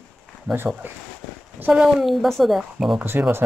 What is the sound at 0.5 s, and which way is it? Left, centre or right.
Speech, right.